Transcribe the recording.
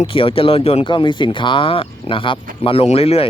เขียวเจริญยนต์ก็มีสินค้านะครับ มาลงเรื่อยๆ